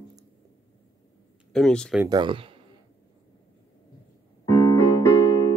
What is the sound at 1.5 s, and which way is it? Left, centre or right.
Speech, centre.